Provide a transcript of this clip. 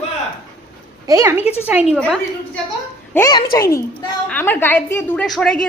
এই আমি কিছু চাইনি বাবা, এই আমি চাইনি, আমার গায়ের দিয়ে দূরে সরে গিয়ে।